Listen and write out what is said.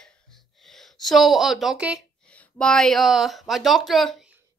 So, Donkey, my doctor.